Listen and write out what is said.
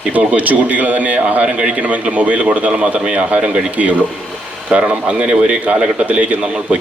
ഇപ്പോൾ കൊച്ചുകുട്ടികൾ തന്നെ ആഹാരം കഴിക്കണമെങ്കിൽ മൊബൈൽ കൊടുത്താൽ മാത്രമേ ആഹാരം കഴിക്കുകയുള്ളൂ. കാരണം അങ്ങനെ ഒരു കാലഘട്ടത്തിലേക്ക് നമ്മൾ.